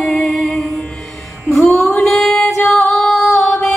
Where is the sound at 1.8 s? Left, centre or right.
Centre.